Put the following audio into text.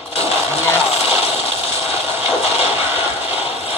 Yes.